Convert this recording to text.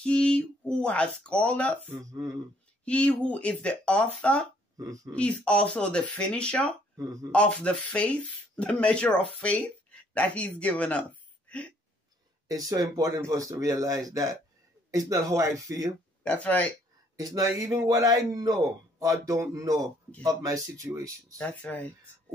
He who has called us, he who is the author, he's also the finisher of the faith, the measure of faith that he's given us. It's so important for us to realize that it's not how I feel. That's right. It's not even what I know or don't know of my situations. That's right.